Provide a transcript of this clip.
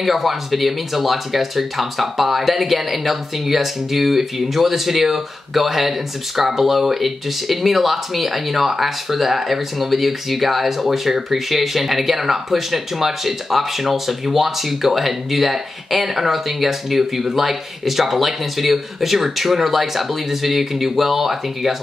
Thank you all for watching this video. It means a lot to you guys to take time to stop by. Then again, another thing you guys can do if you enjoy this video, go ahead and subscribe below. It means a lot to me, and you know, I ask for that every single video because you guys always share your appreciation. And again, I'm not pushing it too much. It's optional, so if you want to, go ahead and do that. And another thing you guys can do if you would like is drop a like in this video. Let's shoot for 200 likes. I believe this video can do well. I think you guys